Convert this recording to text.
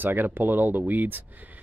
I got to pull out all the weeds.